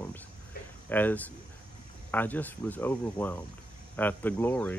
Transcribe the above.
As I just was overwhelmed at the glory.